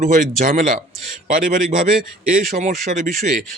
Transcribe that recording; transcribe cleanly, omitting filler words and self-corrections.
হয় ঝামেলা। পারিবারিকভাবে এই সমস্যার বিষয়ে।